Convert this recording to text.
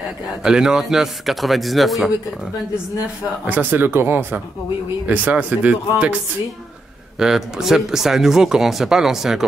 Elle est 99, 99 là. Oui, 99. Et ça, c'est le Coran, ça. Oui. Et ça, c'est des Le Coran textes. Aussi. C'est un nouveau Coran, c'est pas l'ancien Coran.